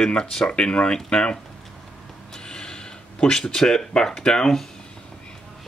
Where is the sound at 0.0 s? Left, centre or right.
Centre.